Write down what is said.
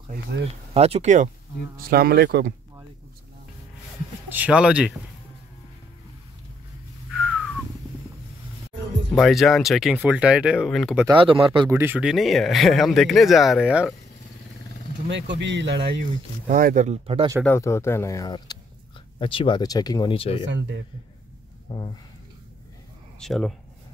आ चुके हो? अस्सलाम वालेकुम। चलो जी भाईजान, checking full tight है, इनको बता दो हमारे पास गुडी शुडी नहीं है, हम देखने जा रहे हैं यार। जुमे को भी लड़ाई हुई थी। हाँ इधर फटा शटा तो होता है ना यार, अच्छी बात है, चेकिंग होनी चाहिए संडे पे। हाँ चलो।